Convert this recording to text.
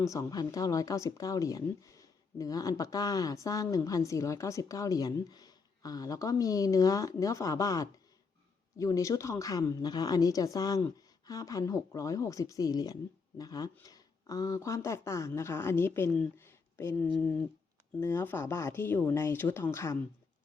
2,999 เหรียญ เนื้ออัลปาก้าสร้าง 1,499 เหรียญ แล้วก็มีเนื้อฝาบาท อยู่ในชุดทองคำนะคะ อันนี้จะสร้าง 5,664 เหรียญนะคะ ความแตกต่างนะคะ อันนี้เป็น เนื้อฝาบาทที่อยู่ในชุดทองคำ